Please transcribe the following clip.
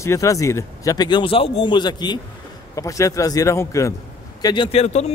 Pastilha traseira. Já pegamos algumas aqui com a pastilha traseira roncando. Porque a dianteira todo mundo.